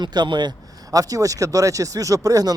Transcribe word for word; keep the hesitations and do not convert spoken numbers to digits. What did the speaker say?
Автівочка, до речі, свіжо пригнана.